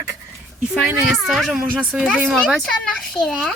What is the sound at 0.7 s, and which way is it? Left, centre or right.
Speech, centre.